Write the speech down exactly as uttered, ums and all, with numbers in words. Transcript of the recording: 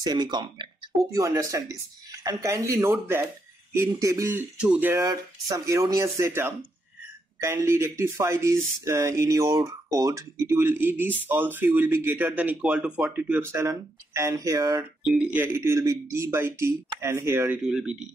Semicompact. Hope you understand this. And kindly note that in table two there are some erroneous data. Kindly rectify this uh, in your code. It will, these all three will be greater than equal to forty-two epsilon, and here in the, uh, it will be d by t, and here it will be d.